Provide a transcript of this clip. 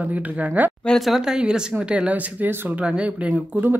வந்துகிட்டு இருக்காங்க. வேற செல்லத்தாயி வீரசிங்கம் கிட்ட எல்லா விஷயத்தையும் சொல்கிறாங்க. இப்படி எங்கள் குடும்ப